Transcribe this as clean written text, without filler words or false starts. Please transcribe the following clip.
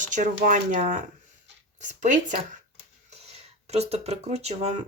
Розчарування в спицях. Просто прикручу вам.